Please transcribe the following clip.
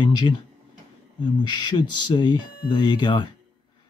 Engine, and we should see, there you go.